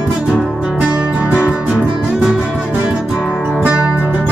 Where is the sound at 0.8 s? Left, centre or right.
Right.